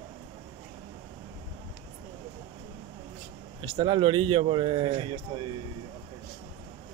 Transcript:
Está al lorillo por. Sí, yo estoy.